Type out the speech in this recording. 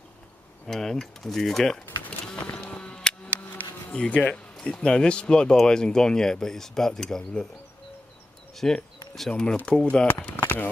And what do you get? You get, no, this light bulb hasn't gone yet, but it's about to go. Look, see it? So I'm going to pull that out.